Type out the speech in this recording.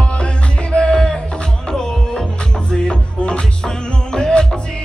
Wollen die Welt von oben sehen und ich will nur mit dir.